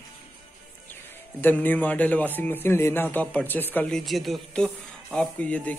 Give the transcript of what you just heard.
एकदम new model washing machine लेना हो तो आप परचेस कर लीजिए दोस्तों। आपको ये देखिए।